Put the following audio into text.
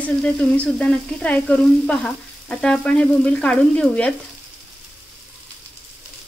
असेल तर तुम्ही सुद्धा नक्की ट्राय करून पहा. आता आपण हे बोंबील काढून घेऊयात.